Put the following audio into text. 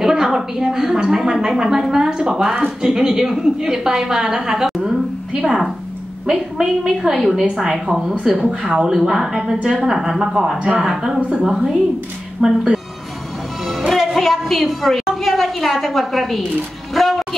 ดี๋ยวก็ถามหมดปีได้ไหมมันไหมมันไหมมันไหม มันมากจะบอกว่า ยิ้มยิ้ม ไปมานะคะก็ที่แบบไม่เคยอยู่ในสายของเสือภูเขาหรือว่า adventure ขนาดนั้นมาก่อนใช่ไหมคะก็รู้สึกว่าเฮ้ยมันตื่น เรือคายัก feel free ท่องเที่ยวและกีฬาจังหวัดกระบี่โรง